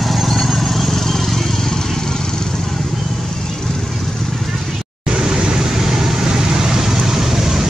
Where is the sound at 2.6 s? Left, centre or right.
Centre.